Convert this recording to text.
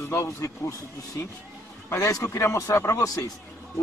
Os novos recursos do Sync. Mas é isso que eu queria mostrar para vocês.